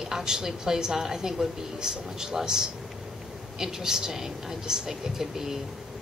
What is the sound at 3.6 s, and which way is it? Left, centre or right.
A woman's voice, centre.